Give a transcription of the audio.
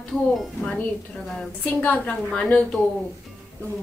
더 많이 들어가요. 생강랑 마늘도 너무.